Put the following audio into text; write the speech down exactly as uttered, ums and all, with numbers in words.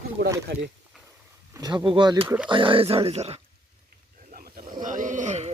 बुडाले खाली. झा बघू अलीकडं. आहे आहे झाडे जरा.